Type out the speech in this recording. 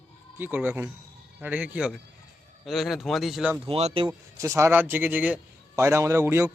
কী করবো এখন, আর রেখে কী হবে? এখানে ধোঁয়া দিয়েছিলাম, ধোঁয়াতেও সে সারা রাত জেগে জেগে পায়রা আমাদের উড়িয়েও।